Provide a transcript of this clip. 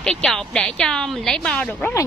Cái chột để cho mình lấy bo được rất là.